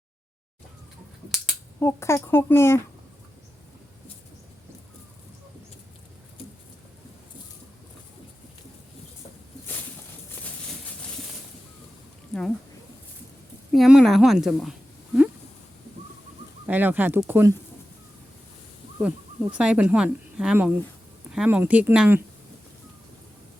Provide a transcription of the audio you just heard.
หกคักหกแน่ เอา เมียมึงหลาห่อนจะบ่หึ ไปแล้วค่ะทุกคน คุณลูกไส้เพิ่นห่อน หาหมองทิกนั่ง